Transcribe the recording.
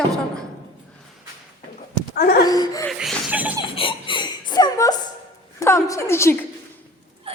Sonra. Sen bas. Tamam, şimdi çık.